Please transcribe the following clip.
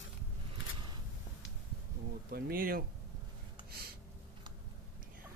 Вот, померил.